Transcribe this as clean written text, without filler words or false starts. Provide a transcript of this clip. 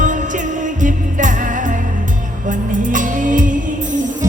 องจึงยิ้มได้ วันนี้